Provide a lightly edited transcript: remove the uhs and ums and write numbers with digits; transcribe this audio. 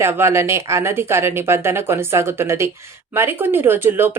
అవ్వాలనే అనధికార నిబంధన కొనసాగుతున్నది. మరికొన్ని రోజుల్లో.